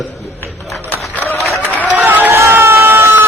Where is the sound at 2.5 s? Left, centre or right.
Right.